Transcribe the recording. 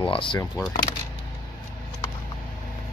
A lot simpler.